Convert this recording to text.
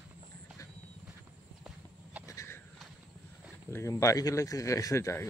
लेकिन बाइक लेके कैसे जाएगा।